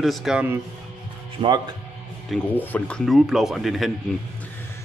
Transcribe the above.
Das gern. Ich mag den Geruch von Knoblauch an den Händen.